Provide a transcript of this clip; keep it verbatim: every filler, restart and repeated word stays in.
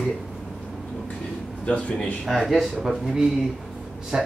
Okay, just finish. Ah, just about maybe.